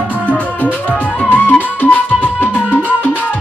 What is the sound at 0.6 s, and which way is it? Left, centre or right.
Music, left.